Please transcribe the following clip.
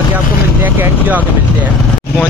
आपको मिलते हैं, कैंट जाके मिलते हैं। पहुँच।